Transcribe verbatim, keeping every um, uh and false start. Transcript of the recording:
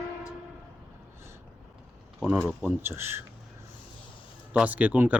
পনেরো পঞ্চাশ। তো আজকে কোন?